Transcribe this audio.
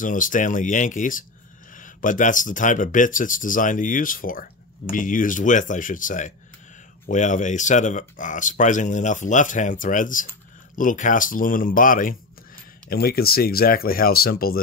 Known as Stanley Yankees, but that's the type of bits it's designed to use for, be used with, I should say. We have a set of, surprisingly enough, left-hand threads, little cast aluminum body, and we can see exactly how simple